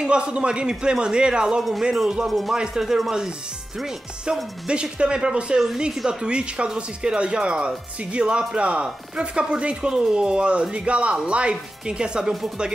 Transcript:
Quem gosta de uma gameplay maneira, logo menos, logo mais, trazer umas streams. Então deixa aqui também pra você o link da Twitch, caso vocês queiram já seguir lá pra ficar por dentro quando ligar lá a live. Quem quer saber um pouco da